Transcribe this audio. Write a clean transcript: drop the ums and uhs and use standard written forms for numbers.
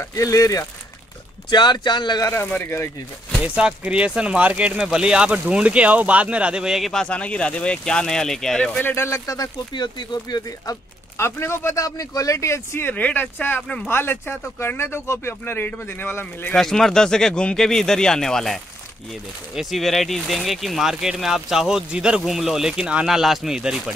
ये ले रहा चार चांद लगा रहा है हमारे घर की पे। ऐसा क्रिएशन मार्केट में भले आप ढूंढ के आओ, बाद में राधे भैया के पास आना कि राधे भैया क्या नया लेके आए हो। अरे पहले डर लगता था कॉपी होती कॉपी होती, अब अपने को पता अपनी क्वालिटी अच्छी है, रेट अच्छा है, अपने माल अच्छा है, तो करने दो कॉपी, अपने रेट में देने वाला मिलेगा ही नहीं। कस्टमर 10 जगह घूम के भी इधर ही आने वाला है। ये देखो ऐसी वेराइटीज देंगे कि मार्केट में आप चाहो जिधर घूम लो, लेकिन आना लास्ट में इधर ही पड़ेगा।